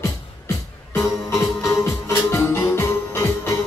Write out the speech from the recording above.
(no speech)